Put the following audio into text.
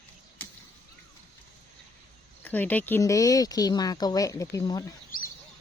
เคยได้กินเด้ขี่มาก็แวะเลยพี่มด